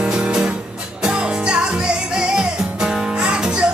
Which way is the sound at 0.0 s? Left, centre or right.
Right.